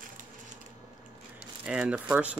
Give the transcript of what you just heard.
And the first